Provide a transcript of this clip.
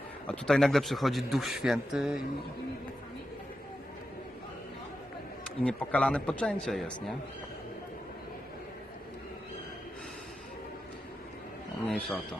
A tutaj nagle przychodzi Duch Święty i niepokalane poczęcie jest, nie? No, mniejsza o to.